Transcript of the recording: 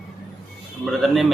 Brother name.